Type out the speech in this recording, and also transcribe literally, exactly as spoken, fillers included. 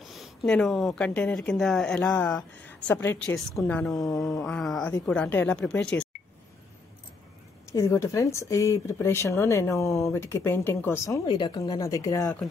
నేను కంటైనర్ కింద ఎలా సపరేట్ చేసుకున్నాను అది కూడా, అంటే ఎలా ప్రిపేర్ చేసి. ఇదిగోటి ఫ్రెండ్స్, ఈ ప్రిపరేషన్లో నేను వీటికి పెయింటింగ్ కోసం ఈ రకంగా నా దగ్గర కొంచెం.